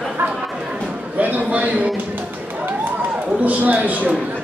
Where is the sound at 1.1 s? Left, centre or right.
Right.